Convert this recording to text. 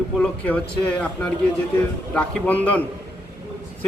উপলক্ষে হচ্ছে আপনার গিয়ে যেতে রাখি বন্ধন।